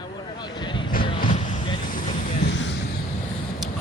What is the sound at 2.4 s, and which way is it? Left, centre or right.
Vehicle, left.